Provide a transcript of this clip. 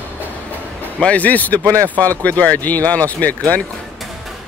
Mas isso depois nós fala com o Eduardinho lá, nosso mecânico.